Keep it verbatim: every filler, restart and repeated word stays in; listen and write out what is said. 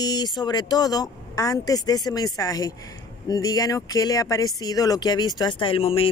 Y sobre todo, antes de ese mensaje, díganos qué le ha parecido lo que ha visto hasta el momento.